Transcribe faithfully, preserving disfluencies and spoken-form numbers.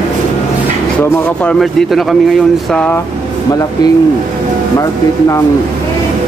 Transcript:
So mga ka-farmers, dito na kami ngayon sa malaking market ng